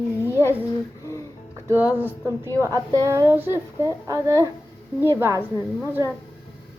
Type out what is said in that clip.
Jezu, która zastąpiła tę rozrywkę, ale nieważne, może.